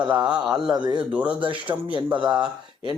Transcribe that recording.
அல்லது துரதிர்ஷ்டம் என்பதா?